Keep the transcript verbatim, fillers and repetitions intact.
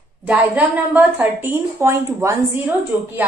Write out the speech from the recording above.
Diagram number thirteen point one zero जो कि।